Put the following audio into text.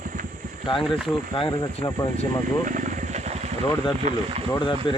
కాంగ్రెస్ వచ్చినప్పటి నుంచి మాకు రోడ్డు దబ్బిళ్ళు, రోడ్డు దబ్బి.